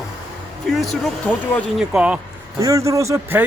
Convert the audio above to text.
뛸수록 더 좋아지니까. 예를 들어서